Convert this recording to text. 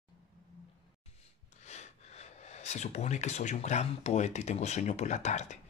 Se supone que soy un gran poeta y tengo sueño por la tarde.